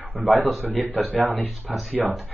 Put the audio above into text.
und weiter so lebt, als wäre nichts passiert.